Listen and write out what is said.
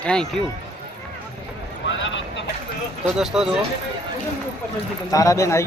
Thank you. તો દોસ્તો, જુઓ, તારાબેન આવી.